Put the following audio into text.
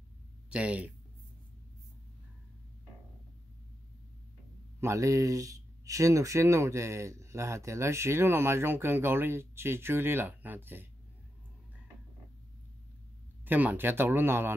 Ces mam li sib nug sib nug ces lawv hais tias lawv siv lub no mas zoo kawg nkaus li, tsis tsw li lawm no ces thiaj mam nrhiav tau lub no los.